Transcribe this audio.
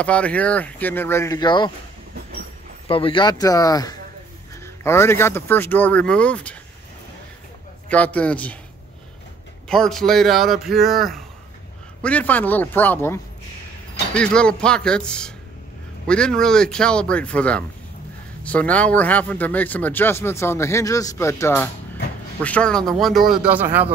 Out of here, getting it ready to go. But we got already got the first door removed. Got the parts laid out up here. We did find a little problem. These little pockets, we didn't really calibrate for them. So now we're having to make some adjustments on the hinges, but we're starting on the one door that doesn't have